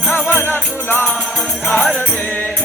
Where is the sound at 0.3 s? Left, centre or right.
Left.